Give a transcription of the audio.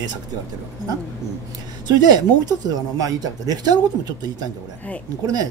名作って言われてるわけだな。それでもう一つまあ、言いたいこと、レクチャーのこともちょっと言いたいんだ俺。これね。